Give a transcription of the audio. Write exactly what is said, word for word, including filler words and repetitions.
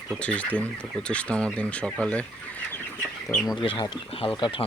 পঁচিশ দিন, তো পঁচিশতম দিন সকালে তো মুরগির হাত হালকা ঠান্ডা।